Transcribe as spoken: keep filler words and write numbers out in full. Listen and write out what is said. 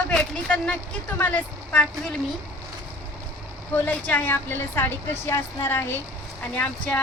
भेटली तर नक्की तुम्हाला पाठवेल मी. खोलायची आहे आपल्याला साडी कशी असणार आहे आणि आमच्या.